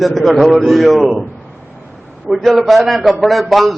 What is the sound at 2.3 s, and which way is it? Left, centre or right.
A man's voice, centre.